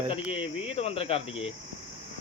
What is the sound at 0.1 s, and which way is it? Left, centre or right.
Speech, left.